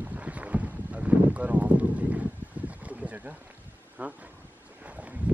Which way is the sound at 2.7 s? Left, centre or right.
Right.